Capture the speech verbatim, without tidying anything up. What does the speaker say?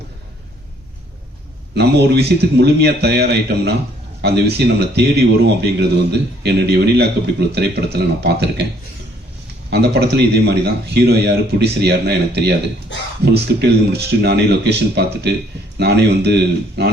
நம்ம ஒரு விஷயத்துக்கு முழுமையாக தயாராகிட்டோம்னா அந்த விஷயம் நம்மளை தேடி வரும் அப்படிங்கிறது வந்து என்னுடைய வெண்ணிலா கபடி குழு திரைப்படத்தில் நான் பார்த்துருக்கேன். அந்த படத்துல இதே மாதிரி தான். ஹீரோ யார், ப்ரொடியூசர் யாருன்னா எனக்கு தெரியாது. ஃபுல் ஸ்கிரிப்ட் எழுதி முடிச்சுட்டு, நானே லொக்கேஷன் பார்த்துட்டு, நானே வந்து நான்.